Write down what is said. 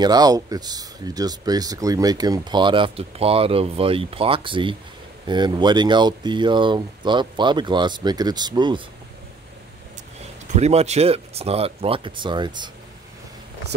It out, it's you just basically making pot after pot of epoxy and wetting out the fiberglass, making it smooth. It's pretty much it. It's not rocket science.